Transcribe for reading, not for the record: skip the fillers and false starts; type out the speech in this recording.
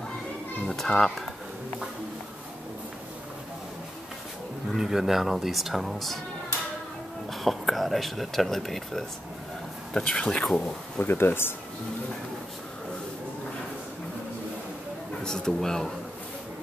From the top. And then you go down all these tunnels. Oh god, I should have totally paid for this. That's really cool. Look at this. This is the well.